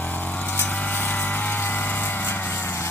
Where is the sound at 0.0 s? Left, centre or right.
Left.